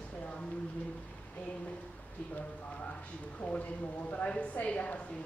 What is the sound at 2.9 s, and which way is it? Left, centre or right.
A woman's voice, left.